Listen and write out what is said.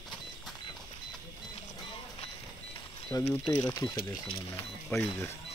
چاٻي اتي ئي رکي ڇڏيس، معنيٰ پئي هجيس.